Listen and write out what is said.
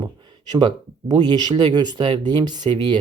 Şimdi bak bu yeşille gösterdiğim seviye.